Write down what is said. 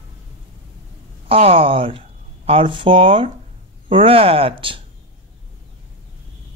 R. R for rat.